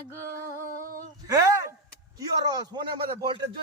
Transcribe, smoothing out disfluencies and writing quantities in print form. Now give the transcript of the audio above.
গো। এই কি রস ফোনের মধ্যে ভোল্টেজ।